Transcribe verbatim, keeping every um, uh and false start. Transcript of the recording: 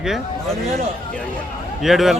ఏడు వేలు.